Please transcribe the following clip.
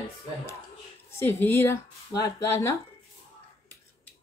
Isso é verdade. Se vira, vai atrás, não?